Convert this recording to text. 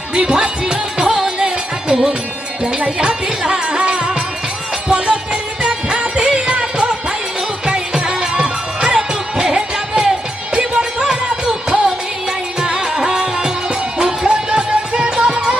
নিভা ছিল মনের আগুন জ্বালাইয়া দিলা, পলকের দেখা দিয়া কোথায় লুকাইলা। আরে দুঃখে যাবে জীবন ভরা দুঃখ নিয়াইলা। দুঃখে যাবে জীবন।